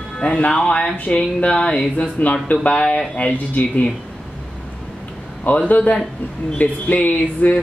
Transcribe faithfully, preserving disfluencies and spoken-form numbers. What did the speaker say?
And now I am sharing the reasons not to buy L G G three. Although the display is